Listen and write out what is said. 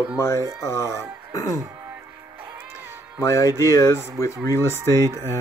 My ideas with real estate.